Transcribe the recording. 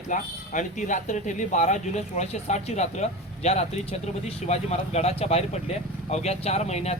आणि ती रात्र ठरली 12 जुलै 1660ची रात्र, ज्या रात्री छत्रपती शिवाजी महाराज गडाच्या बाहेर पडले. अवघ्या 4 महिन्यात.